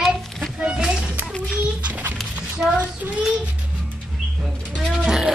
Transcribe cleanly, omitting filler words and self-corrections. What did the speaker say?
Because it's sweet, so sweet. It really.